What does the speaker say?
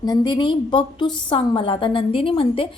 नंदिनी, बघ तूच सांग मला. आता नंदिनी म्हणते.